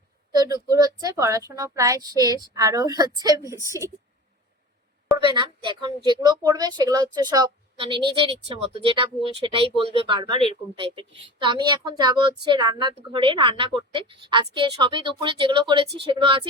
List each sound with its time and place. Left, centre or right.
0.3 s speech: centre
5.3 s a woman's voice: centre